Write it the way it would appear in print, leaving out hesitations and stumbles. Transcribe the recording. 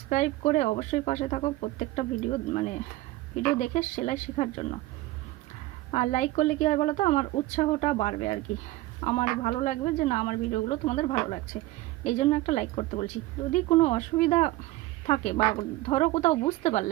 Subscribe করে অবশ্যই পাশে থাকো প্রত্যেকটা ভিডিও, মানে ভিডিও দেখে সেলাই শেখার জন্য। আর লাইক করলে কী হয় বলো তো, আমার উৎসাহটা বাড়বে আর কি, আমার ভালো লাগবে যে না আমার ভিডিওগুলো তোমাদের ভালো লাগছে, এই জন্য একটা লাইক করতে বলছি। যদি কোনো অসুবিধা থাকে বা ধরো কোথাও বুঝতে পারলে।